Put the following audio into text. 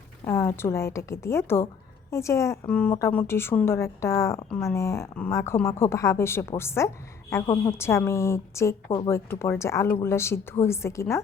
চুলায় এটাকে দিয়ে। তো এই যে মোটামুটি সুন্দর একটা মানে মাখো মাখো ভাব এসে পড়ছে। এখন হচ্ছে আমি চেক করব একটু পরে যে আলুগুলো সিদ্ধ হয়েছে কিনা।